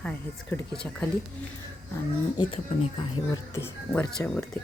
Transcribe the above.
आहेच खिडकीच्या खाली आणि इथं पण एक आहे वरती, वरच्या वरती.